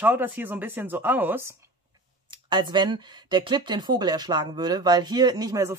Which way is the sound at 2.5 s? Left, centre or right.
Centre.